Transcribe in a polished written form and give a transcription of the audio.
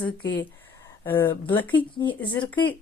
Блакитні зірки.